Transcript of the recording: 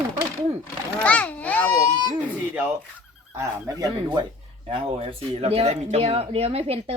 ก้อยกุ้ง นะครับผม FC เดี๋ยว แม่เพียรไปด้วยนะครับผม FC เราจะได้มีเจ้ามือ เดี๋ยวแม่เพียนเติม